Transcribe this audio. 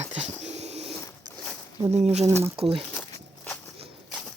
Бо нині вже нема коли.